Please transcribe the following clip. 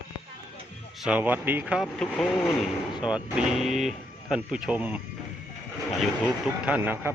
สวัสดีครับทุกคน สวัสดีท่านผู้ชม YouTube ทุกท่านนะครับ